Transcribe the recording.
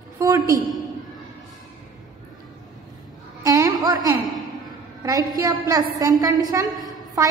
40, M और N right किया plus same condition.